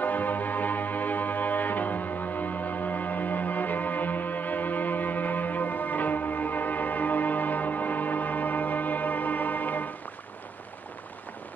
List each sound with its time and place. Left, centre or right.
0.0 s music: left